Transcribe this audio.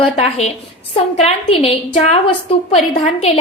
आहे. संक्रांतीने ज्या वस्तू परिधान केल्या.